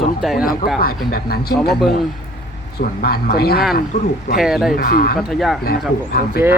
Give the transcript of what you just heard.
สนใจนะครับ ก็กลายเป็นแบบนั้นเช่น เขามาเบิง กันหมดส่วนบ้านไม้ ผลงาน อาถรรพ์ก็ถูกปล่อย แท้ได้ที่พัทยานะครับผมโอเค